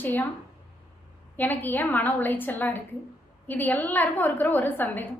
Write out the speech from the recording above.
விஷயம், எனக்கு ஏன் மன உளைச்சலாக இருக்குது? இது எல்லாருக்கும் இருக்கிற ஒரு சந்தேகம்.